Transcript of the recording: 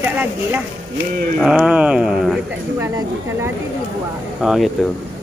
Tak lagi lah. Dia tak jual lagi. Kalau ada dia buat. Ah, gitu.